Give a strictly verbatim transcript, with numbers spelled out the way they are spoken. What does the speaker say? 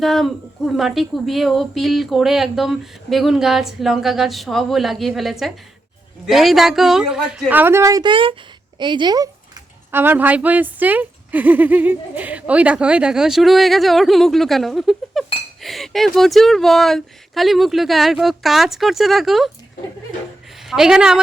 খুব মাটি কুবিয়ে ও পিল করে একদম বেগুন গাছ, লঙ্কা গাছ সব ও লাগিয়ে ফেলেছে। এই দেখো আমাদের বাড়িতে এই যে আমার ভাইপো এসছে। ওই দেখো, ওই দেখো, শুরু হয়ে গেছে ওর মুখ লুকানো। এই প্রচুর বল, খালি মুখ লুকায়, আর ও কাজ করছে দেখো এখানে।